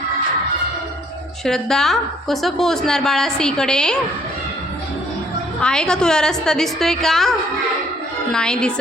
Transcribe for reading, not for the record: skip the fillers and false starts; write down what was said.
श्रद्धा, कसं पोहोचणार बाळा सीकडे? आहे का तुला रस्ता दिसतोय का? नाही दिसत.